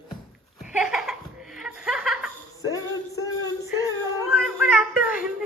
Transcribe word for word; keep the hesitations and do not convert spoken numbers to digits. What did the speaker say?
Seven seven seven. ఇప్పుడు active అయింది.